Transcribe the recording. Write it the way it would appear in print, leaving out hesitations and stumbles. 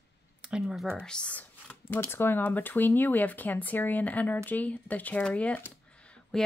In reverse. What's going on between you? We have Cancerian energy, the Chariot. We